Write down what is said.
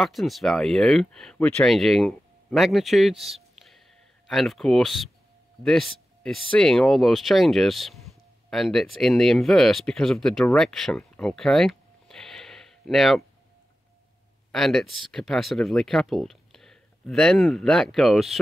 Inductance value, we're changing magnitudes, and of course this is seeing all those changes, and it's in the inverse because of the direction, okay? Now, and it's capacitively coupled. Then that goes